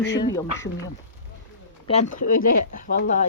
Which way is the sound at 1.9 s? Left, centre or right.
Left.